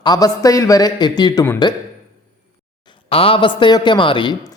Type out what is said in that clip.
അവസ്ഥയിൽ വരെ എത്തിയിട്ടുമുണ്ട്. ആ അവസ്ഥയൊക്കെ മാറി.